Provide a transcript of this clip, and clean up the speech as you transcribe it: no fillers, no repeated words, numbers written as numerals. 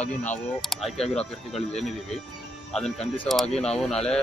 ನಾವು ಆಯ್ಕೆಯಾಗಿರೋ ಅಭ್ಯರ್ಥಿಗಳು ಏನಿದ್ದೀವಿ, ಅದನ್ನು ಖಂಡಿತವಾಗಿ ನಾವು ನಾಳೆ.